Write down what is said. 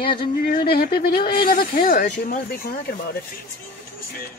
The happy video, I never care. She must be talking about it.